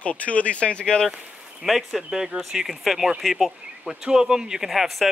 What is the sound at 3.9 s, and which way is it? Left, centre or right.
Speech, centre.